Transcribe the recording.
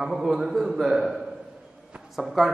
நமக்கு வந்துட்டு இந்த சப்கான்ஷியஸ்.